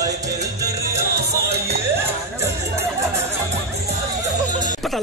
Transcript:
पता।